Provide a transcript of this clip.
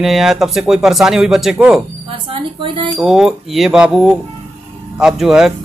नहीं आया, तब से कोई परेशानी हुई बच्चे को? परेशानी कोई नहीं। तो ये बाबू अब जो है।